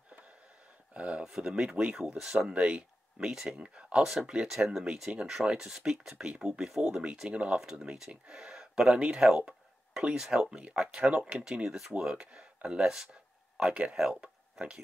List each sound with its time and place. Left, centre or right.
0.9 s speech: right
2.1 s speech: centre
2.5 s speech: right
5.7 s speech: centre
9.5 s a sound: centre
10.3 s speech: centre
14.1 s a sound: centre